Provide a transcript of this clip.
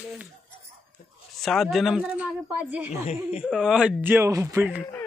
सात जन्म। चंद्रमा के पास। जो।